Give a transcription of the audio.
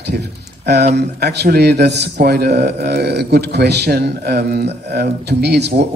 Actually, that's quite a good question. To me, it's